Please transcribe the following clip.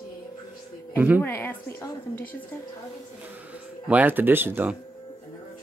And you want to ask me, oh, some dishes done? Why aren't the dishes done?